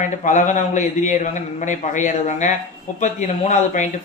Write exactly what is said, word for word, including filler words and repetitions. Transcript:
Point, பழகுனவங்களை எதிரியாயிருவாங்க, நண்பனை பகையாயிருவாங்க. முப்பத்தி மூணாவது பாயிண்ட்.